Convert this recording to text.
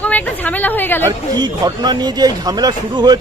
একটা ঝামেলা হয়ে গেল। আর কি ঘটনা নিয়ে যে এই ঝামেলা শুরু হয়েছে।